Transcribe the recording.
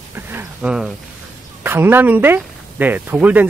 강남인데, 네, 도굴된.